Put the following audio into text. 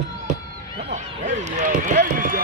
Come on. There you go. There you go.